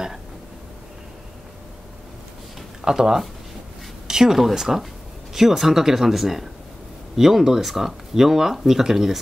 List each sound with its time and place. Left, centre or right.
2.8 s speech: centre